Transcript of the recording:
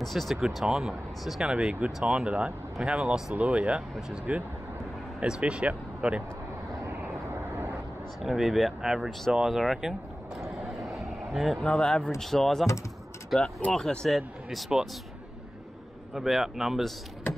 It's just a good time, mate. It's just going to be a good time today. We haven't lost the lure yet, which is good. There's fish, yep, got him. It's going to be about average size, I reckon. Yeah, another average sizer. But like I said, this spot's about numbers.